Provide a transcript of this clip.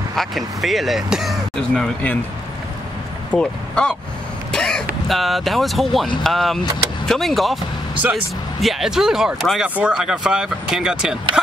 I can feel it. There's no end. Pull it. Oh! That was hole one. Filming golf sucks. Is, yeah, it's really hard. Ryan got 4, I got 5, Ken got 10.